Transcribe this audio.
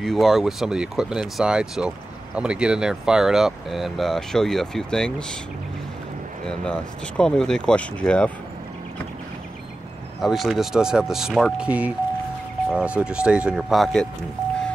You are with some of the equipment inside, so I'm going to get in there and fire it up and show you a few things. And just call me with any questions you have. Obviously this does have the SmartKey, so it just stays in your pocket and